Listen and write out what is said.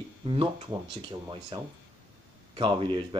Not want to kill myself. Carvilia's.